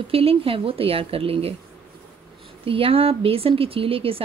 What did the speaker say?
Filling है वो तैयार कर लेंगे। तो यहाँ बेसन के चीले के साथ।